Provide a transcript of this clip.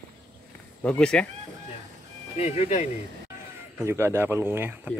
Bagus ya? Ya. Ini sudah ini. Ini juga ada pelungnya, tapi